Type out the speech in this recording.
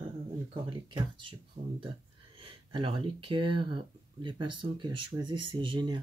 Encore les cartes, je prends. Alors, les cœurs, les personnes qui ont choisi, c'est général.